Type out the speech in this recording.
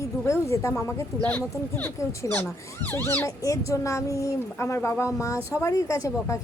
ডুবেও যেতাম, আমাকে তোলার মতন কিন্তু কেউ ছিল না। সেই জন্য এর জন্য আমি আমার বাবা মা সবারই কাছে বকা।